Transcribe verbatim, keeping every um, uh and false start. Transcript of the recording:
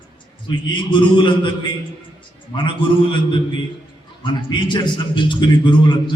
So ఈ గురువులందరినీ, మన గురువులందరినీ, మన టీచర్స్ అని పిలుచుకునే గురువులందరినీ.